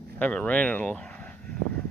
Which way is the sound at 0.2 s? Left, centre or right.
Centre.